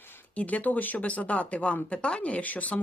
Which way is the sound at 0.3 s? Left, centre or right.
Left.